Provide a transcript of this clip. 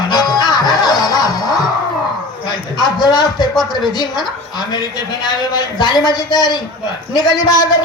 काय झालं? असं असते पत्र धिंगाणा. अमेरिकेचं नाव आहे बाई. झाली माझी तयारी. बर. निघाली बाजार.